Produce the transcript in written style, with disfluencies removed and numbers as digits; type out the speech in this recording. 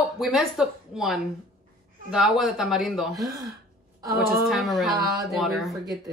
We missed one. The agua de tamarindo, which is tamarind water. Forget this.